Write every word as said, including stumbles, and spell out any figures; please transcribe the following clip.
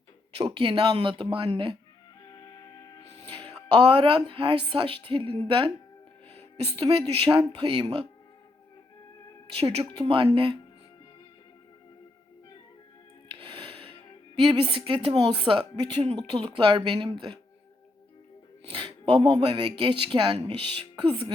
Çok yeni anladım anne. Ağaran her saç telinden üstüme düşen payımı. Çocuktum anne. Bir bisikletim olsa bütün mutluluklar benimdi. Babam eve geç gelmiş, kızgın.